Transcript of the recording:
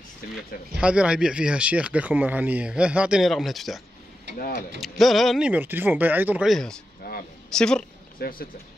600,000. هذه راه يبيع فيها الشيخ، قال لكم راني اعطيني رقم الهاتف تاعك. لا لا. لا لا، ال numéro التليفون بيعيطوا لك عليها. لا لا. 0 06.